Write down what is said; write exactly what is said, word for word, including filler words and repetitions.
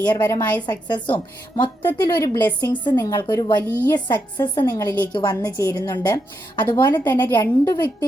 കരിയർപരമായ സക്സസ്സും മൊത്തത്തിലൊരു ബ്ലെസ്സിങ്സ് നിങ്ങൾക്കൊരു വലിയ സക്സസ് നിങ്ങളിലേക്ക് വന്നു ചേരുന്നുണ്ട്. അതുപോലെ തന്നെ രണ്ട് വ്യക്തി.